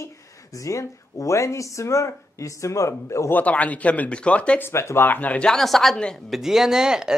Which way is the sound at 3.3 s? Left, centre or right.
Left.